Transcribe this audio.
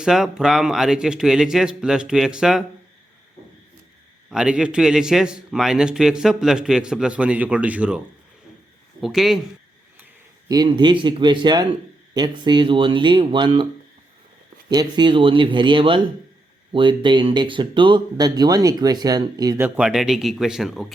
From RHS to LHS plus 2x, RHS to LHS minus 2x plus 2x plus 1 is equal to 0. Okay. In this equation, x is only one, x is only variable with the index 2. The given equation is the quadratic equation. Okay.